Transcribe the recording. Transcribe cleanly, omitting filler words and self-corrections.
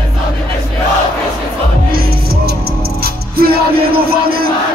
Wyalienowany.